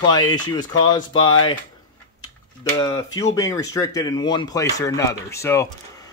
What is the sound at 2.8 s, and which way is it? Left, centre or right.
Speech, centre.